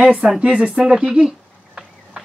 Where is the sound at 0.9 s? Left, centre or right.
Right.